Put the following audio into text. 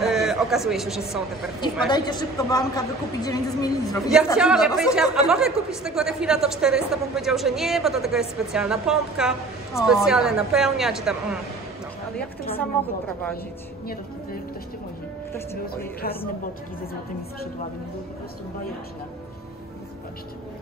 Okazuje się, że są te perfumy. I wpadajcie szybko, bo Anka wykupi 900 ml. Ja chciałam, ja powiedziałam, a mogę kupić tego refila do 400? Pan powiedział, że nie, bo do tego jest specjalna pompka, specjalny napełniacz i tam. No. Ale jak tym samochód prowadzić? Nie, to wtedy ktoś cię wozi. Ktoś cię wozi. Czarne botki ze złotymi skrzydłami, były po prostu bajeczne. Zobaczcie.